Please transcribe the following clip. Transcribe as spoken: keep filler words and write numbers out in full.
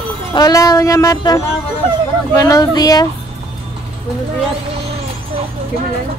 Hola, doña Marta. Hola, buenos, buenos, buenos días. Buenos días. Qué milagro.